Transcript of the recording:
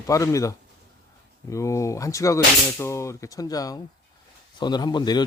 빠릅니다. 요 한치각을 이용해서 이렇게 천장 선을 한번 내려.